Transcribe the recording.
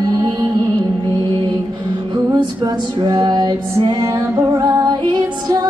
Whose broad stripes and bright stars.